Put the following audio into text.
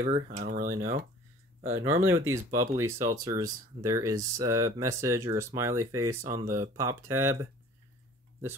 I don't really know. Normally with these Bubly seltzers, there is a message or a smiley face on the pop tab. This